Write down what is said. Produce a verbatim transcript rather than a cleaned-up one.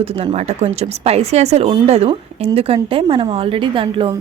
అనమాట. కొంచెం స్పైసీ అసలు ఉండదు, ఎందుకంటే మనం ఆల్రెడీ దాంట్లో.